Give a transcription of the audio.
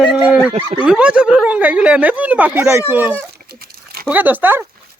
તું બહુ જબરો રંગ આવી ગયો, એને બી બાકી રાખ્યો. ઓકે દોસ્તાર.